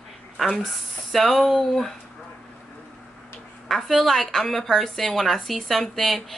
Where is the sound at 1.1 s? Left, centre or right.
Centre.